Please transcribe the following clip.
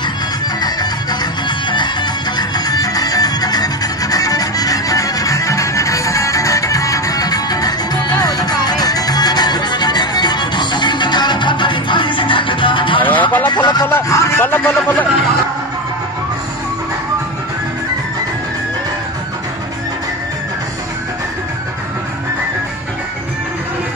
پھڑ لے، پھڑ لے، پھڑ لے، پھڑ لے، پھڑ لے، پھڑ لے۔